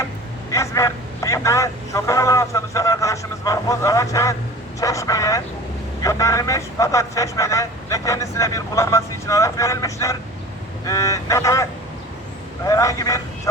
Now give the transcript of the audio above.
İzmir BİM'de şoför olarak çalışan arkadaşımız Mahfuz Ağaç'e Çeşme'ye gönderilmiş fakat Çeşme'de ne kendisine bir kullanması için araç verilmiştir, ne de herhangi bir